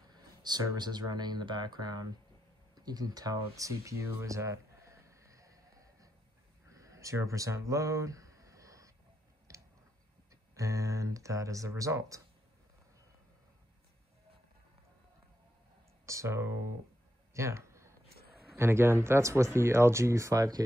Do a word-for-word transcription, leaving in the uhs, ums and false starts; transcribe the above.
Services running in the background. You can tell its C P U is at zero percent load, and that is the result. So, yeah. And again, that's with the L G five K.